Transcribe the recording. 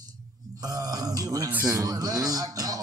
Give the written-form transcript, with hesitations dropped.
I can give an answer. Wu-Tang, man.